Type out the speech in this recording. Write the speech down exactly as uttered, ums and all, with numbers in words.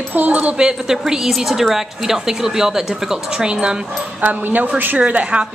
Pull a little bit, but they're pretty easy to direct. We don't think it'll be all that difficult to train them. Um, we know for sure that Happy